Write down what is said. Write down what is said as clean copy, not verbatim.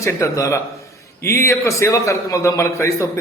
Centre ద్వారా ఈ యొక్క సేవా కార్యక్రమాల ద్వారా మన క్రైస్తవ.